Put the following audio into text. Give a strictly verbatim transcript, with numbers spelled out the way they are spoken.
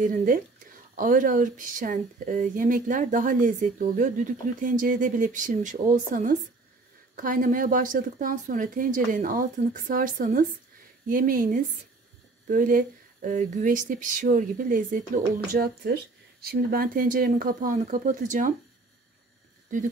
Ağır ağır pişen yemekler daha lezzetli oluyor. Düdüklü tencerede bile pişirmiş olsanız kaynamaya başladıktan sonra tencerenin altını kısarsanız yemeğiniz böyle güveçte pişiyor gibi lezzetli olacaktır. Şimdi ben tenceremin kapağını kapatacağım. Düdüklü